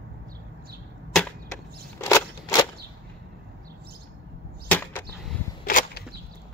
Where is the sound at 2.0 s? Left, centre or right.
Centre.